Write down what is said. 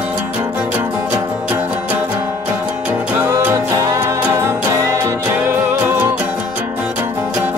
The time that you.